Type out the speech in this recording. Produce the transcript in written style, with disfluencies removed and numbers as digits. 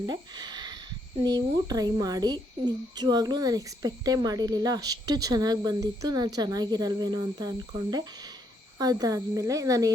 ನೀವು ಟ್ರೈ ಮಾಡಿ. ನಿಜವಾಗ್ಲೂ ನಾನು ಎಕ್ಸ್ಪೆಕ್ಟೇ ಮಾಡಿರಲಿಲ್ಲ, ಅಷ್ಟು ಚೆನ್ನಾಗಿ ಬಂದಿತ್ತು. ನಾನು ಚೆನ್ನಾಗಿರಲ್ವೇನೋ ಅಂತ ಅಂದ್ಕೊಂಡೆ. ಅದಾದಮೇಲೆ ನಾನು.